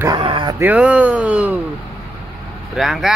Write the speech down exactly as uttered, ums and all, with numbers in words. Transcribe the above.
Berangkat yuk. Berangkat.